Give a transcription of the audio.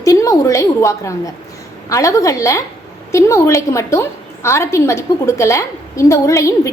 திண்ம உருளை உருவாக்குறாங்க. அளவுகளில் திண்ம உருளைக்கு மட்டும் ஆரத்தின் மதிப்பு கொடுக்கல. இந்த உருளையின்